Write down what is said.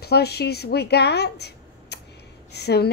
Plushies we got. So